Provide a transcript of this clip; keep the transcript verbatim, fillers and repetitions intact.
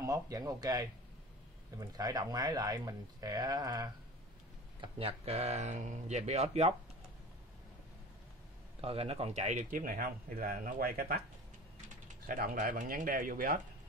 Mốt vẫn ok. Thì mình khởi động máy lại, mình sẽ cập nhật về BIOS gốc, coi coi nó còn chạy được chip này không hay là nó quay cái tắt. Khởi động lại, bạn nhấn del vô BIOS.